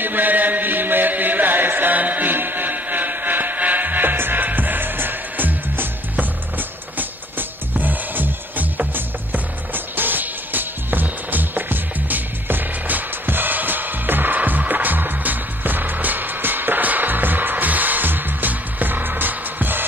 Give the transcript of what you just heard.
Where them give me fi rice and peas.